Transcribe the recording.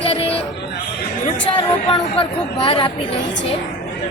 અત્યારે વૃક્ષારોપણ ઉપર ખૂબ ભાર આપી રહી છે.